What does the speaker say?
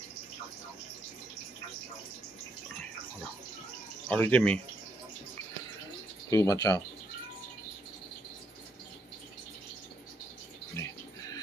ほら、歩いてみ。風磨ちゃん。ね。